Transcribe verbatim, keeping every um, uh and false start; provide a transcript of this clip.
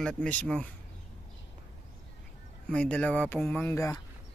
Lot mismo. May dalawa pong mangga.